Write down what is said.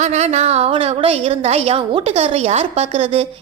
ஆனால் நான் அவனை கூட இருந்தா என் வீட்டுக்காரரை யார் பார்க்கறது?